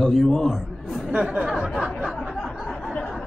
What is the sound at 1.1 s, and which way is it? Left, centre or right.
Speech, right.